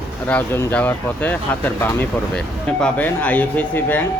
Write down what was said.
রাউজান যাওয়ার পথে হাতের বামে পড়বে। পাবেন আইএফআইসি ব্যাংক।